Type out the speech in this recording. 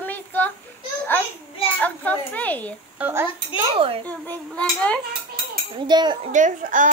Make a cafe or a store. Two big blenders. There's a